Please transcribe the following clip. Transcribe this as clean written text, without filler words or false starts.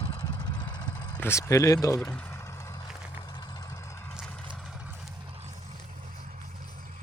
Розпилює добре.